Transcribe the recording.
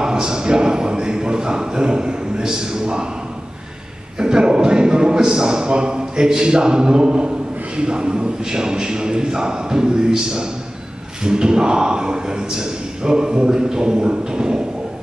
L'acqua sappiamo quanto è importante, no? Per un essere umano. E però prendono quest'acqua e ci danno, diciamoci la verità, dal punto di vista culturale, organizzativo, molto molto poco.